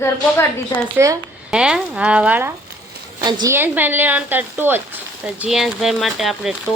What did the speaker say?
ઘર પોગાડી દીધા છે. હે હા વાળા. અને જીએનભાઈ લેવાના હતા ટોચ, તો જીએનભાઈ માટે આપણે.